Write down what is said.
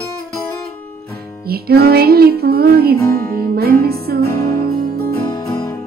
ఎటో వెళ్ళిపోయింది మనసు.